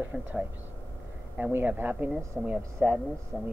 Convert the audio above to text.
Different types. And we have happiness, and we have sadness, and we